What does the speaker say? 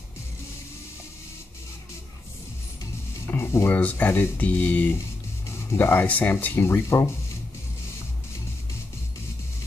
Was added the ISAM team repo.